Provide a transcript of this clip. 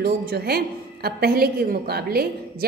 लोग जो है अब पहले के मुकाबले।